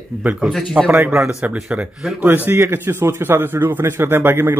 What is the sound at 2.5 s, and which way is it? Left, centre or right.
Speech, right.